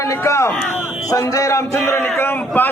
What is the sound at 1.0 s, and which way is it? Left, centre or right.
Speech, left.